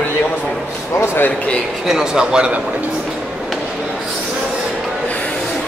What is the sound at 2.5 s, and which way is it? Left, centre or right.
Speech, right.